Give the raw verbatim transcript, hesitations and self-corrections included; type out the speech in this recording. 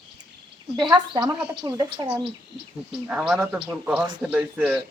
বেহাচ্ছে আমার হাতে ফুল দেখছে আমি। আমার হাতে ফুল কখন ফেলাইছে?